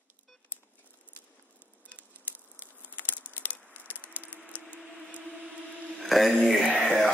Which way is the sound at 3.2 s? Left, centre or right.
Left.